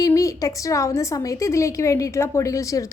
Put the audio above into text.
Creamy texture ആവുന്ന സമയത്ത് ഇതിലേക്ക് വേണ്ടിയിട്ടുള്ള പൊടികൾ ചേർത്ത്.